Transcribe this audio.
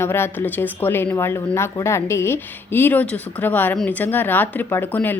నవరాత్రులు చేసుకోలేని వాళ్ళు ఉన్నా కూడా అండి, ఈరోజు శుక్రవారం నిజంగా రాత్రి పడుకునే.